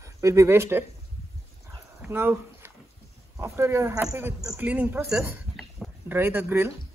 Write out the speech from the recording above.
will be wasted. Now after you are happy with the cleaning process, dry the grill.